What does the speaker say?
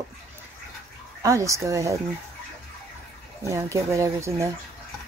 I'll just go ahead and, you know, get whatever's in the